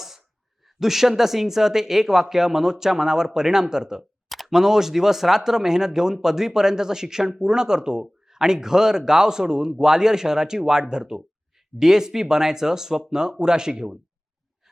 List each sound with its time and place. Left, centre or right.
0.8 s speech: centre